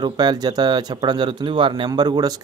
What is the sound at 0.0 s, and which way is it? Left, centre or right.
Speech, right.